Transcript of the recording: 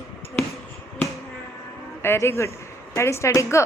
Very good. Ready, steady, go.